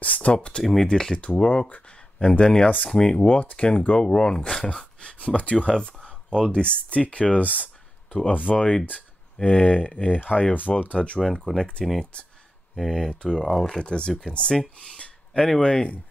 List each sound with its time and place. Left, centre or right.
0.0 s speech: left
3.3 s speech: left
4.1 s speech: centre
5.0 s speech: left
5.7 s speech: centre
11.3 s speech: centre
12.7 s speech: centre
13.1 s speech: centre
13.4 s speech: centre
13.9 s speech: left